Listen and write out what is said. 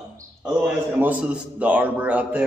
Otherwise, got most of the arbor up there.